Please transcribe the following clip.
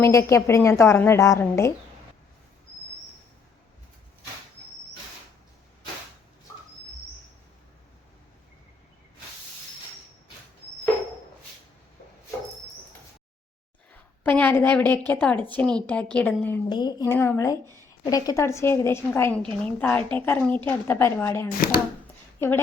റൂമിന്റെയൊക്കെ എപ്പോഴും ഞാൻ തുറന്നിടാറുണ്ട്. അപ്പോൾ ഞാനിതാ ഇവിടെയൊക്കെ തുടച്ച് നീറ്റാക്കി ഇടുന്നുണ്ട്. ഇനി നമ്മൾ ഇവിടെയൊക്കെ തുടച്ച് ഏകദേശം കഴിഞ്ഞിട്ടുണ്ട്. ഇനി താഴത്തേക്ക് ഇറങ്ങിയിട്ട് അടുത്ത പരിപാടിയാണ് കേട്ടോ. ഇവിടെ.